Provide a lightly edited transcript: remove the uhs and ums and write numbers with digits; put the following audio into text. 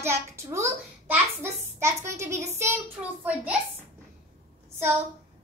Product rule. That's going to be the same proof for this. So